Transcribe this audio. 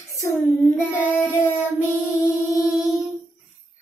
സുന്ദരമേ.